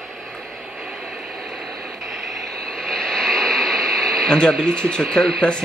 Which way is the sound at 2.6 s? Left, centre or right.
Centre.